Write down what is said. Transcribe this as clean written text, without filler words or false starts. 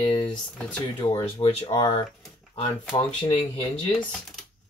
Is the two doors, which are on functioning hinges.